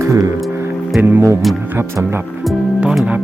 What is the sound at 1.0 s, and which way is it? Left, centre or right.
Speech, right.